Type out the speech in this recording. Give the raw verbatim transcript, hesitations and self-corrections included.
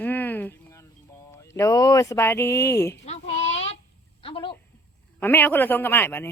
อืม โดยสบายดี น้องแพทเอาบ่ลูก มาแม่เอาคนละทงกับอ้ายบัดนี้